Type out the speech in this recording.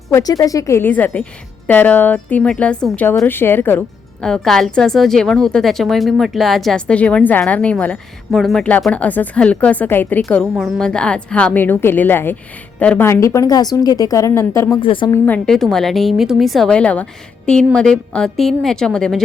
क्वचित अशी केली जाते. तर ती म्हटलं तुमच्याबरोबर शेअर करू. कालचं असं जेवण होतं, त्याच्यामुळे मी म्हटलं आज जास्त जेवण जाणार नाही मला, म्हणून म्हटलं आपण असंच हलकं असं काहीतरी करू, म्हणून मग आज हा मेनू केलेला आहे. तर भांडी पण घासून घेते, कारण नंतर मग जसं मी म्हणते तुम्हाला नेहमी तुम्ही सवय लावा तीनमध्ये, तीन ह्याच्यामध्ये म्हणजे.